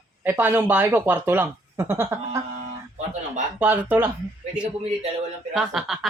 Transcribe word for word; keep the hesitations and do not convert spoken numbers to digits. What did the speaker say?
Eh, paano ang bahay ko? Kwarto lang. Ah, kwarto lang ba? Kwarto lang. Pwede ka bumili, dalawa lang piraso.